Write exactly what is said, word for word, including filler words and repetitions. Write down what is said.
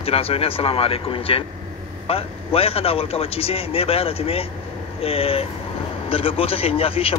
Jiraasooyni assalaamu alaikum hin jeen. Waa'ee kanaa wal qabachiisee mee bayaanati mee dargaggoota keenyaa fi.